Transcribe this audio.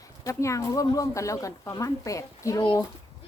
กับย่างร่วมๆกันแล้วกันประมาณ8 กิโล